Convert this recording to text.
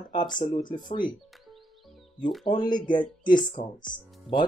Absolutely free. You only get discounts. But